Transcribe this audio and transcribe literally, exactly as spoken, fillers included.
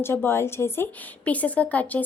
మంచిగా బాయిల్ చేసి పీసెస్గా కట్ చేసి.